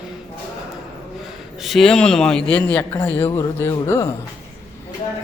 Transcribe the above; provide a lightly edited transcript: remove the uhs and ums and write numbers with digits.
Same ఉంది మా. ఇదేంది, ఎక్కడ ఏ ఊరు దేవుడు?